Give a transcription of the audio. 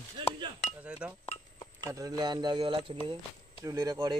ତା ସହିତ କାଠରେ ଲାଇନ୍ ଲାଗିଗଲା ଚୁଲିରେ କଡ଼େଇ।